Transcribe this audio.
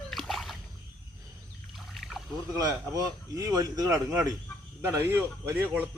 സുഹൃത്തുക്കളെ, അപ്പോൾ ഈ വലിയ ഇതുകളാണ് ഇങ്ങാടി ഇതാണ് ഈ വലിയ കുളത്തിൽ.